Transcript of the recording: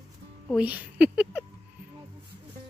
อุ้ย